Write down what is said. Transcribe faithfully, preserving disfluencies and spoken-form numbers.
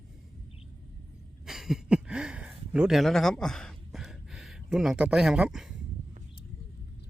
รุดเห็นแล้วนะครับอ่ะ รุ่นหลังต่อไปแฮมครับ